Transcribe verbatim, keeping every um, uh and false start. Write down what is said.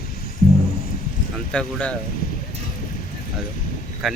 అంతా కూడా అది.